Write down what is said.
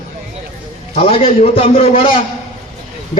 అలాగే యువత అందరూ కూడా.